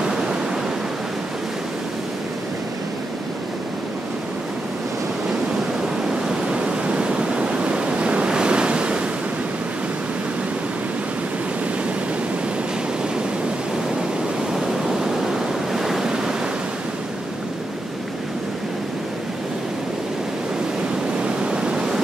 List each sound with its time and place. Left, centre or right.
0.0 s waves: centre
6.0 s waves: centre
14.5 s waves: centre
21.2 s waves: centre